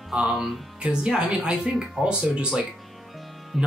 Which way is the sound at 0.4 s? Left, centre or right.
Centre.